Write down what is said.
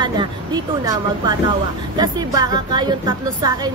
Na dito na magpatawa. Kasi baka kayong tatlo sa akin.